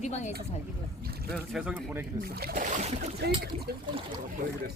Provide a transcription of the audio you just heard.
우리 방에서 자기로 했어. 그래서 재석이를 보내기로 했어. 보내기로 했어.